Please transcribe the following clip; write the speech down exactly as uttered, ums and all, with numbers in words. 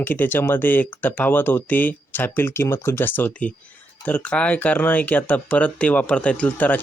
की त्याच्यामध्ये एक तफावत होती, छापील किंमत खूप जास्त होती. तर काय कारण आहे की आता परत ते वापरता येतील? तर.